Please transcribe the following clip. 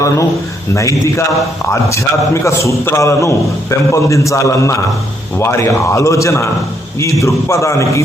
నైతిక ఆధ్యాత్మిక సూత్రాలను పెంపొందించాలన్న వారి ఆలోచన ఈ దృక్పథానికి.